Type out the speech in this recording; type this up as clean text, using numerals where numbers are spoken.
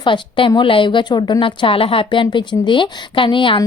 First time లైవ్గా చూడడం నాకు చాలా హ్యాపీ అనిపించింది. కానీ.